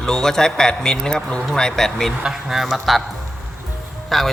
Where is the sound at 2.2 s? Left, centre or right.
Centre.